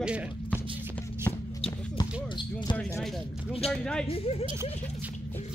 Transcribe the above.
Yeah. What's the score? Do him dirty, night. Do him dirty, night.